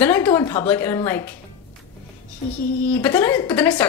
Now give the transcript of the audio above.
Then I go in public and I'm like, hee hee, but then I start